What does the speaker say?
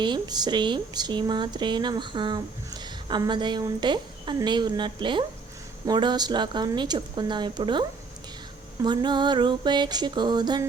శ్రీం శ్రీమాత్రే నమః. అమ్మదయ ఉంటే అన్నీ ఉన్నట్లే. మూడవ శ్లోకాన్ని చెప్పుకుందాం ఇప్పుడు. మనోరూపేక్షికోదండ.